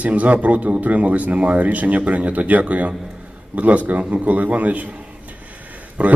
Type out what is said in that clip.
За, проти, утримались, немає. Рішення прийнято. Дякую. Будь ласка, Микола Іванович.